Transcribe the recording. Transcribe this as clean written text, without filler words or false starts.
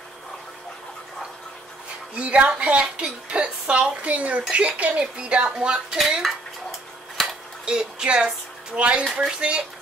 You don't have to put salt in your chicken if you don't want to. It just flavors it.